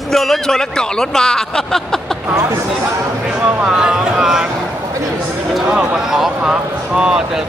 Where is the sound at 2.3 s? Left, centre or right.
Right.